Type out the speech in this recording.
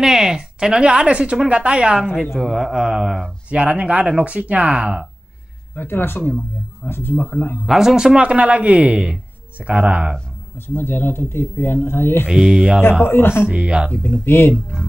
Nih, channelnya ada sih, cuman nggak tayang gitu. Siarannya nggak ada, no signal. Berarti langsung emang ya, langsung semua kena ini. Langsung semua kena lagi sekarang. Semua jarang nonton TV anak saya. Iyalah, ya, kok hilang? Kasihan. Ipin Upin.